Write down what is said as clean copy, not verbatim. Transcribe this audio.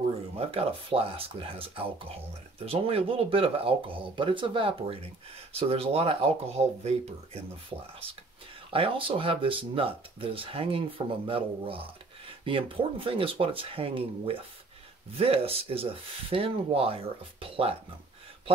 Room, I've got a flask that has alcohol in it. There's only a little bit of alcohol, but it's evaporating, so there's a lot of alcohol vapor in the flask. I also have this nut that is hanging from a metal rod. The important thing is what it's hanging with. This is a thin wire of platinum.